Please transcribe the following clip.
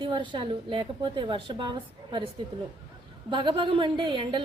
వర్షాలు లేకపోతే వర్షభావ పరిస్థితులు, భగభగమండే ఎండలు.